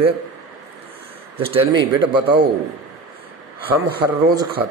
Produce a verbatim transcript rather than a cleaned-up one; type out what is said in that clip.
Just tell me, बेटा बताओ, हम हर रोज खाते।